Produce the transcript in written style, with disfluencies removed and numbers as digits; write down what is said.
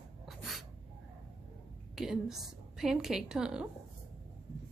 Getting pancaked, huh?